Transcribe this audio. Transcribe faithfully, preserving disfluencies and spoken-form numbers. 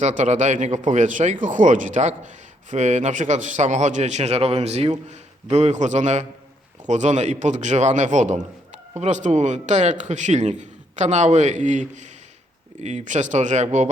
Wentylatora daje w niego powietrze i go chłodzi, tak? W, na przykład w samochodzie ciężarowym Z I Ł były chłodzone, chłodzone i podgrzewane wodą. Po prostu tak jak silnik, kanały i, i przez to, że jak było